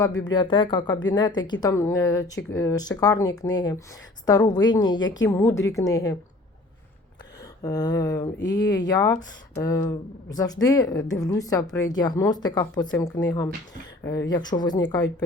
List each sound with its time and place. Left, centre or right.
0.0 s speech: centre
4.9 s a woman's voice: left
5.2 s speech: centre
7.6 s speech: centre
8.4 s speech: left
8.6 s speech: centre
14.3 s speech: centre